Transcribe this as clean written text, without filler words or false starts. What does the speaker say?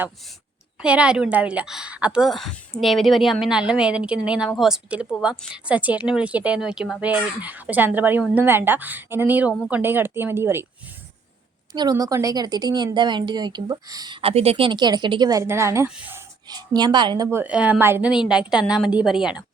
വേറെ ആരും ഉണ്ടാവില്ല. അപ്പോൾ രേവതി പറയും, അമ്മ നല്ല വേദനിക്കുന്നുണ്ടെങ്കിൽ നമുക്ക് ഹോസ്പിറ്റലിൽ പോവാം, സച്ചിയേട്ടനെ വിളിക്കട്ടെ എന്ന് ചോദിക്കും. അപ്പോൾ ചന്ദ്ര പറയും, ഒന്നും വേണ്ട, എന്നെ നീ റൂമിൽ കൊണ്ടുപോയി കിടത്തിയാൽ മതി പറയും. റൂമിൽ കൊണ്ടുപോയി കിടത്തിയിട്ട് ഇനി എന്താ വേണ്ടത് ചോദിക്കുമ്പോൾ, അപ്പോൾ ഇതൊക്കെ എനിക്ക് ഇടയ്ക്കിടയ്ക്ക് വരുന്നതാണ്, ഞാൻ പറയുന്ന മരുന്ന് നീ ഉണ്ടാക്കി തന്നാൽ മതി പറയുകയാണ്.